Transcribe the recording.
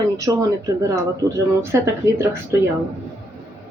Нічого не прибирала. Тут же воно все так в відрах стояло.